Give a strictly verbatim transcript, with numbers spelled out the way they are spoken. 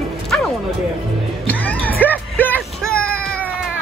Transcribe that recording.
I don't want no damn.